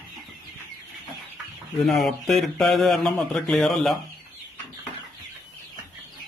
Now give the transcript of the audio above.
ഇതിനകത്ത് ഇരുട്ടായത് കാരണം അത്ര ക്ലിയർ അല്ല.